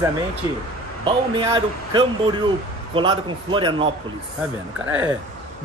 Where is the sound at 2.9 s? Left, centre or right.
Centre.